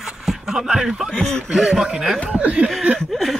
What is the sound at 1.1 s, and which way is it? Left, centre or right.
Speech, centre.